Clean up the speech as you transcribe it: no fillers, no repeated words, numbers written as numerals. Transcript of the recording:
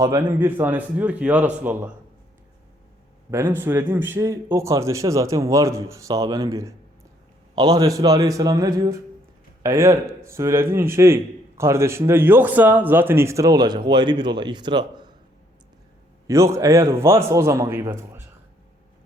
Sahabenin bir tanesi diyor ki ya Resulallah, benim söylediğim şey o kardeşe zaten var diyor sahabenin biri. Allah Resulü Aleyhisselam ne diyor? Eğer söylediğin şey kardeşinde yoksa zaten iftira olacak. O ayrı bir olay, iftira. Yok, eğer varsa o zaman gıybet olacak.